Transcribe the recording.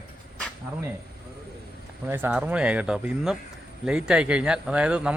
6 മണിയായി. അപ്പോൾ ഗൈസ് 6 മണിയായി കേട്ടോ. അപ്പോൾ ഇന്നും ലേറ്റ് ആയി കഴിഞ്ഞാൽ, അതായത്.